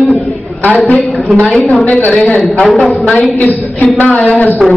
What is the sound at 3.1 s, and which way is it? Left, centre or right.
Speech, left.